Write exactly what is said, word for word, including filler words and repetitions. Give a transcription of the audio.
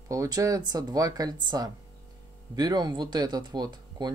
Получается два кольца. Берем вот этот вот кончик.